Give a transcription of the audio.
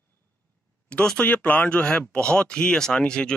दोस्तों ये प्लांट जो है बहुत ही आसानी से जो